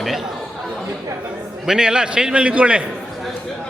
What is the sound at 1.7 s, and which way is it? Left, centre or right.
A man's voice, centre.